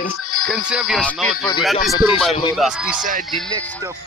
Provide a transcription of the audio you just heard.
Conserve your speed for the That is true, my competition. We brother. must decide the next top.